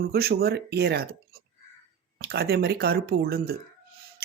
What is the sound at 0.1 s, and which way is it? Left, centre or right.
Speech, right.